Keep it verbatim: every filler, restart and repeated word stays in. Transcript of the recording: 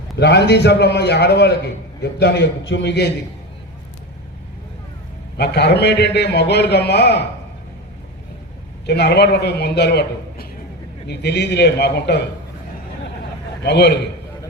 Brandy షాపులు అమ్మ, ఈ ఆడవాళ్ళకి చెప్తాను, ఇక కూర్చో మీకేది. మా కర్మ ఏంటంటే మగవాళ్ళకమ్మా చిన్న అలవాటు ఉంటుంది, మందు అలవాటు. మీకు తెలియదులే, మాకుంటుంది మగవాళ్ళకి.